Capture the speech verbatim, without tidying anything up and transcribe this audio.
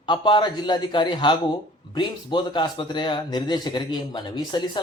ಅಪರ ಜಿಲ್ಲಾಧಿಕಾರಿ ಹಾಗೂ ಬ್ರಿಮ್ಸ್ ಬೋಧಕ ಆಸ್ಪತ್ರೆಯ ನಿರ್ದೇಶಕರಿಗೆ ಮನವಿ ಸಲ್ಲಿಸಲಾಯಿತು.